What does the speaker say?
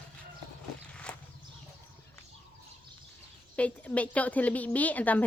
เบะโจะทีละบิบิอันตาม